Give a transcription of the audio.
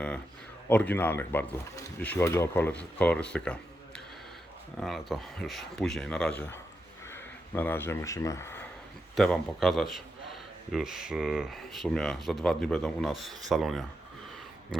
Oryginalnych bardzo, jeśli chodzi o kolorystykę. Ale to już później, na razie musimy te Wam pokazać. Już w sumie za 2 dni będą u nas w salonie.